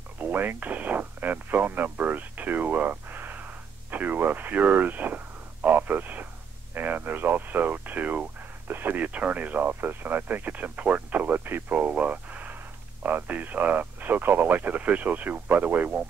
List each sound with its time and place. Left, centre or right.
0.2 s speech: right